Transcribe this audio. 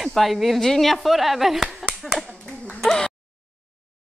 By Virginia Forever.